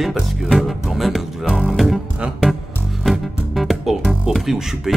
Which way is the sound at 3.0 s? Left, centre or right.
Centre.